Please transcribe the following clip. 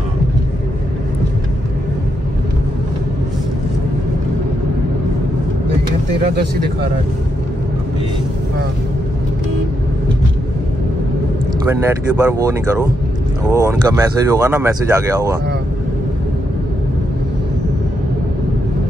देखिए 13:10 ही दिखा रहा है अभी। हाँ। मैं नेट के ऊपर वो नहीं करो, वो उनका मैसेज होगा ना, मैसेज आ गया होगा। हाँ।